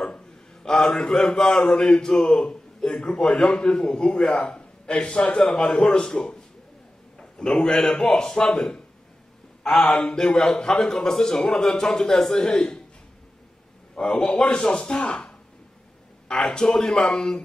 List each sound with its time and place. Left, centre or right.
0.7 s a man's voice: centre
9.6 s mantra: centre
9.9 s a man's voice: centre
14.0 s a man's voice: left
16.3 s a man's voice: centre